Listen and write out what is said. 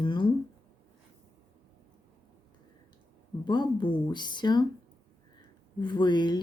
Бабуся.